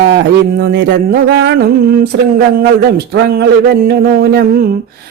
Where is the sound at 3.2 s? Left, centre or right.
Right.